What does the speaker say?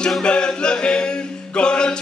To Bethlehem, gonna.